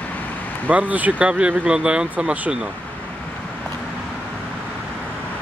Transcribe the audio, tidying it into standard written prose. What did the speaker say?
Bardzo ciekawie wyglądająca maszyna.